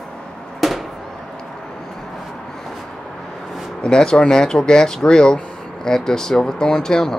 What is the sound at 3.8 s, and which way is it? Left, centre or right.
Speech, centre.